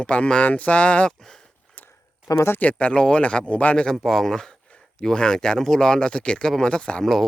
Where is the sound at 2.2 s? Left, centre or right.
Left.